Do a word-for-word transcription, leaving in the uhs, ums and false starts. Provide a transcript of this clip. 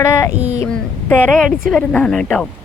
ഈ തിരയടിച്ച് വരുന്നതാണ് കേട്ടോ.